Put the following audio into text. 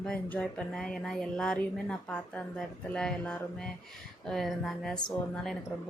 Enjoy பண்ணேன். ஏன்னா எல்லாரையுமே நான் பார்த்தேன். அந்த இடத்துல எல்லாருமே இருந்தாங்க. ஸோ அதனால் எனக்கு ரொம்ப.